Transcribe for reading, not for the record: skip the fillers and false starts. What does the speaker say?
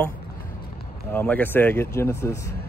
Like I say, I get Genesis.